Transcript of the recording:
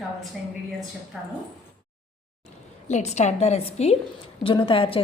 కావాల్సిన ఇంగ్రీడియంట్స్ చెప్తాను. Let's start the recipe. జున్ను తయారు.